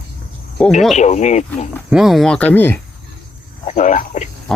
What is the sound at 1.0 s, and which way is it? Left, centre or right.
Speech, left.